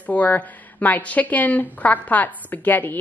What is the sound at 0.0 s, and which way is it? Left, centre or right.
Speech, centre.